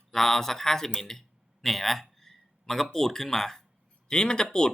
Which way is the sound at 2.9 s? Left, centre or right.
Centre.